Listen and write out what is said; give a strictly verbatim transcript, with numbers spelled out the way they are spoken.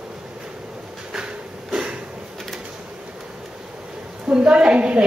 คุณก็จะ integrate.